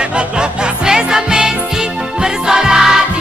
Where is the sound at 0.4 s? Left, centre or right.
Centre.